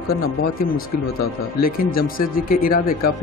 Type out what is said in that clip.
करना बहुत ही मुश्किल होता था, लेकिन जमशेदजी के इरादे काफी